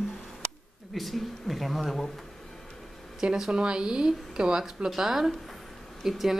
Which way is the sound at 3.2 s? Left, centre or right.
Right.